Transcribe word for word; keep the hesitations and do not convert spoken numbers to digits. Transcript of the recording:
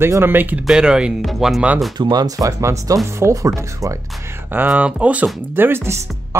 They're gonna make it better in one month or two months, five months. Don't fall for this, right? Um, also, there is this